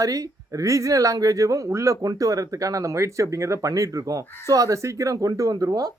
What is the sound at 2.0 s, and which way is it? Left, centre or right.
Speech, right.